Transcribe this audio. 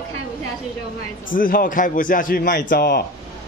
开不下去就卖粥。之后开不下去卖粥哦。